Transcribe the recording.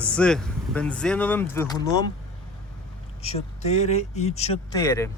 З бензиновим двигуном 4,4.